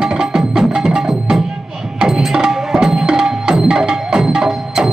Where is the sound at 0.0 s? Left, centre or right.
Centre.